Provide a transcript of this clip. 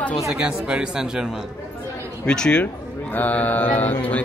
It was against Paris Saint-Germain. Which year?